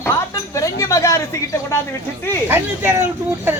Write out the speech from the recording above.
பாட்டன் பிறங்கி மகாரிசி கிட்ட கொண்டாந்து விட்டுட்டு கண்ணு தேர விட்டு விட்டாரு.